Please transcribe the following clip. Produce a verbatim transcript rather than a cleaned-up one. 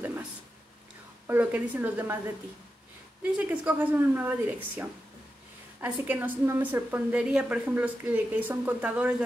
Demás o lo que dicen los demás de ti. Dice que escojas una nueva dirección. Así que no, no me sorprendería, por ejemplo, los que, que son contadores de